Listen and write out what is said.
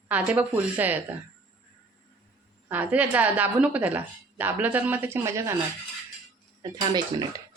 हां, ते बघ फुलतं आहे आता. हां, ते दाबू नको त्याला, दाबलं तर मग त्याची मजा जाणार. थांब एक मिनिट.